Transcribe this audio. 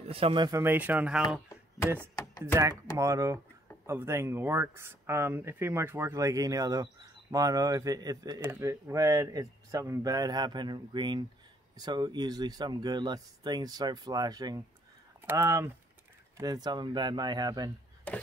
Some information on how this exact model of thing works. It pretty much works like any other model. If it red, if something bad happened. Green, so usually something good. Unless things start flashing, then something bad might happen.